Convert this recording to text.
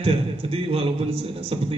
Jadi walaupun seperti